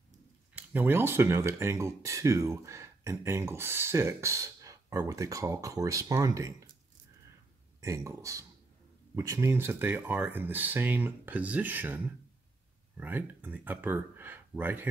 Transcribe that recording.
Now we also know that angle 2 and angle 6 are what they call corresponding angles, which means that they are in the same position, right, in the upper right-hand.